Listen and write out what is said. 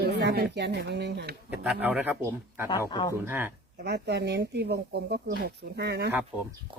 ตาเป็นเขียนให้บางนึงค่ะ ไปตัดเอานะครับผม ตัดเอา605 แต่ว่าตัวเน้นที่วงกลมก็คือ605นะ ครับผม